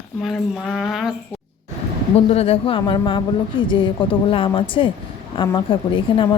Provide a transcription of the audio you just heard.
আমার মা। বন্ধুরা দেখো, আমার মা বললো কি যে কতগুলো আম আছে, আম মাখা করি। এখানে আমার।